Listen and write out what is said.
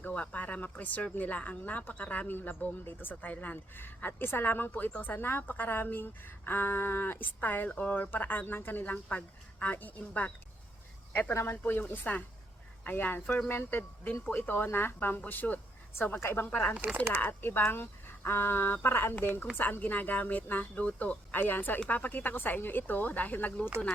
Gawa para ma-preserve nila ang napakaraming labong dito sa Thailand. At isa lamang po ito sa napakaraming style or paraan ng kanilang pag-iimbak. Ito naman po yung isa. Ayan, fermented din po ito na bamboo shoot. So magkaibang paraan po sila at ibang paraan din kung saan ginagamit na luto. Ayan, so ipapakita ko sa inyo ito dahil nagluto na.